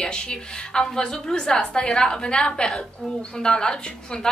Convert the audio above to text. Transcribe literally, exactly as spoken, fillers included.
Și am văzut bluza asta, era, venea pe, cu fundal alb și cu fundal